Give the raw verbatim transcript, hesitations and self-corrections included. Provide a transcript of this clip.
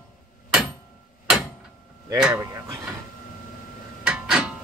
There we go.